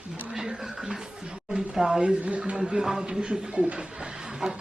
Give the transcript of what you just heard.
Боже, яка краса. Вітаю, з великим Андрій, мама тобі щось купить. А